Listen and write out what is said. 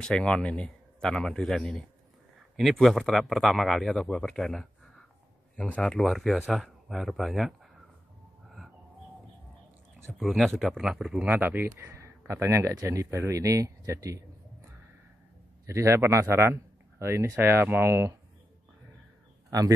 Sengon ini, tanaman durian ini. Ini buah pertama kali atau buah perdana yang sangat luar biasa, air banyak. Sebelumnya sudah pernah berbunga tapi katanya nggak jadi, baru ini jadi. Jadi saya penasaran, ini saya mau ambil.